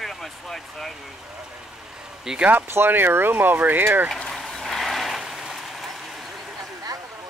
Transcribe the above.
I might slide sideways. You got plenty of room over here.